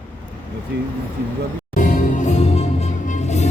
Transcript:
Merci, merci.